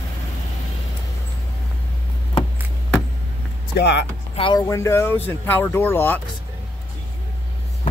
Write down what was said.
It's got power windows and power door locks.